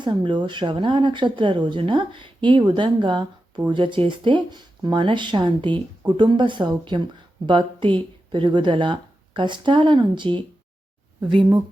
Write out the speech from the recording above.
మాసంలో శ్రవణ నక్షత్ర రోజున ఈ విధంగా పూజ చేస్తే మనశ్శాంతి, కుటుంబ సౌఖ్యం, భక్తి పెరుగుదల, కష్టాల నుంచి విముక్తి.